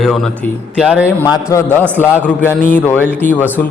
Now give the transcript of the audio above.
નથી, ત્યારે માત્ર 10 લાખ રૂપિયાની રોયલ્ટી વસૂલ.